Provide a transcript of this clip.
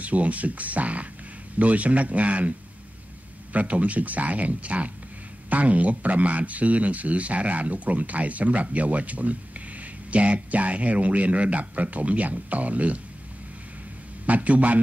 ทรวงศึกษา โดยสำนักงาน ประถมศึกษาแห่งชาติ ตั้งงบประมาณซื้อหนังสือสารานุกรมไทยสำหรับเยาวชน แจกจ่ายให้โรงเรียนระดับประถมอย่างต่อเนื่อง ปัจจุบัน